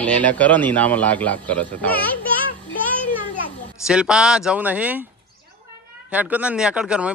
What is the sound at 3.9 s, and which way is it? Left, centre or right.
Speech, centre.